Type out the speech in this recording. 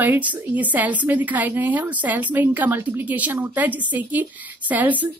ये सेल्स में दिखाए गए हैं और सेल्स में इनका मल्टीप्लिकेशन होता है जिससे कि सेल्स।